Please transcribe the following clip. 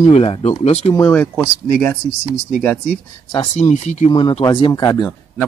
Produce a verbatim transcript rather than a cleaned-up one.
Yo la. Donk, lòske mwen wè cos négatif, sinus négatif, sa siyifi ke mwen nan twazyèm kadran.